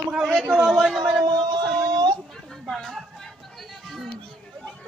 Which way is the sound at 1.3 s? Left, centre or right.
Right.